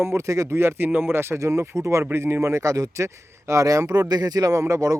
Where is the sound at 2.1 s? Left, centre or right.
Right.